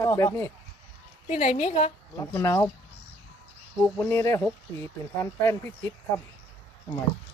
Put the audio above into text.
แบบนี้ ตี้ไหนมีก่อ ปลูกมะนาว ปลูกวันนี้ได้ 6 ปี๋ เป๋นพันธุ์แป้นพิจิตรครับ ทำไม